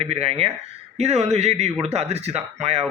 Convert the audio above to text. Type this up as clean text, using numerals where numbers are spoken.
அனுப்பியிருக்காங்க. இது வந்து விஜய் டிவி கொடுத்த அதிர்ச்சி தான் மாயாவுக்கு.